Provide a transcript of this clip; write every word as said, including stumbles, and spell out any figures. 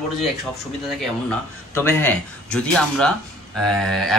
যে সব সুবিধা থাকে এমন না। তবে হ্যাঁ, যদি আমরা।